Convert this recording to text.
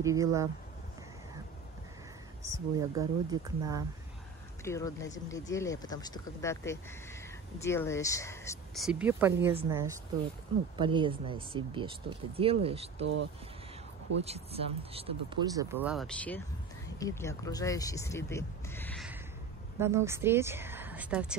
Перевела свой огородик на природное земледелие, потому что когда ты делаешь себе полезное, что, ну, полезное себе что-то делаешь, то хочется, чтобы польза была вообще и для окружающей среды. До новых встреч! Ставьте